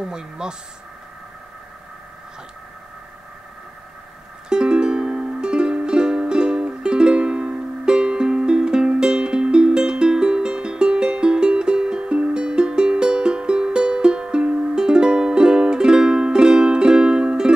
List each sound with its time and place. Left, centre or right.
0.0 s speech: centre
4.5 s music: right